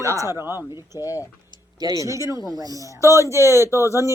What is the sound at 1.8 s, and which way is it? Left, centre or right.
Speech, right.